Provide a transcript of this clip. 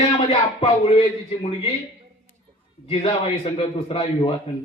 पुण्यामध्ये आप्पा उळवेजीची मुलगी जिजाबाई संघ दुसरा विवाह.